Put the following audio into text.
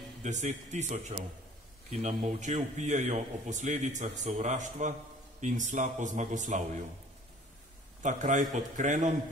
Deset tisočev, ki nam molče vpijejo o posledicah sovraštva in slapo zmagoslavju. Ta kraj pod Krenom.